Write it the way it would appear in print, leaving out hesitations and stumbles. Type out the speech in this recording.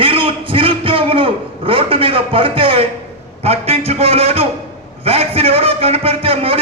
చిరుద్యోగులు road మీద పడితే పట్టించుకోలేదు. వ్యాక్సిన్ ఎవరో కనిపెడితే మోడీ.